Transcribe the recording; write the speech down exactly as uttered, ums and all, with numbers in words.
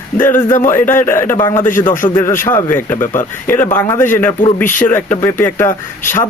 That is the এটা এটা এটা বাংলাদেশের দর্শকদের এটা স্বাভাবিক একটা ব্যাপার। এটা বাংলাদেশ, এটা পুরো বিশ্বের একটা ব্যাপী একটা।